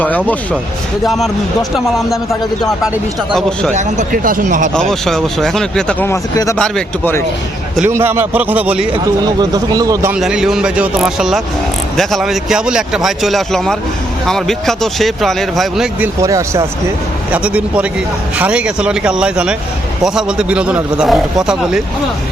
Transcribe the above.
অবশ্যই। যদি আমার 10টা মাল আমদানি থাকে, যদি আমার পাড়ি 20টা থাকে। অবশ্যই। এখন তো ক্রেতা শূন্য হাত। অবশ্যই অবশ্যই, এখন ক্রেতা কম আছে, ক্রেতা বাড়বে একটু পরে। তো লিউন ভাই, আমরা পরে কথা বলি একটু অন্য করে, দর্শক অন্য করে দাম জানি। লিউন ভাই যেহেতু মার্শাল্লাহ দেখালাম, এই যে কেবল একটা ভাই চলে আসলো, আমার আমার বিখ্যাত সেই প্রাণের ভাই, অনেক দিন পরে আসছে আজকে। এতদিন পরে কি হারিয়ে গেছিল অনেক আল্লাহ জানে। কথা বলতে বিনোদন আসবে, দাঁড়ান একটু কথা বলি।